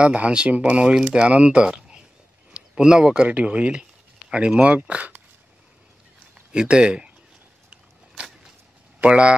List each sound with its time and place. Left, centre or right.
0.0 s speech: right
6.5 s speech: centre
9.0 s speech: right